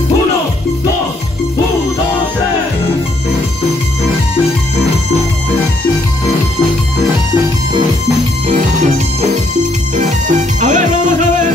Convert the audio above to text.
1, 2, 1, 2, 3. A ver, vamos a ver.